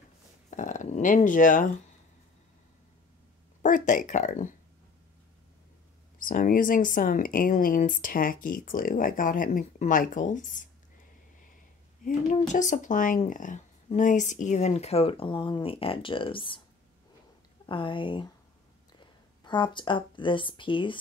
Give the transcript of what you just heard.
A ninja birthday card. So I'm using some Aleene's Tacky Glue I got at Michael's. And I'm just applying a nice even coat along the edges. I propped up this piece.